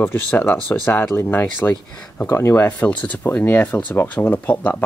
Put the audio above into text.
I've just set that so it's idling nicely. I've got a new air filter to put in the air filter box. I'm going to pop that back.